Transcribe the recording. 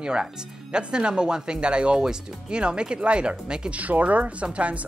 Your ads. That's the number one thing that I always do. You know, make it lighter, make it shorter. Sometimes.